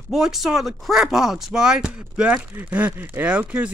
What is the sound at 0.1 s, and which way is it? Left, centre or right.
Speech, centre.